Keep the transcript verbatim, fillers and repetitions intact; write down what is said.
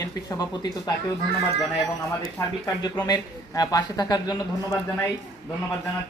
বিএনপির সভাপতি, তো তাকেও ধন্যবাদ জানাই এবং আমাদের সার্বিক কার্যক্রমের পাশে থাকার জন্য ধন্যবাদ জানাই। ধন্যবাদ জানাচ্ছি।